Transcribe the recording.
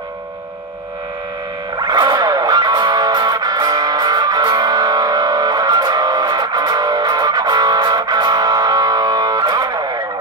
(no speech)